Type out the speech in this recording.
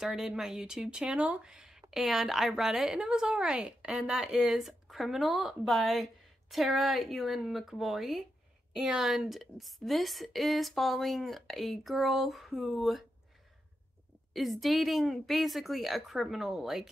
started my YouTube channel, and I read it and it was alright, and that is Criminal by Tara Elin McVoy. And this is following a girl who is dating basically a criminal. Like,